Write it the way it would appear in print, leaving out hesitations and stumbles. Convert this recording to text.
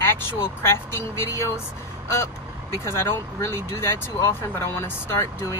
Actual crafting videos up, because I don't really do that too often, but I want to start doing.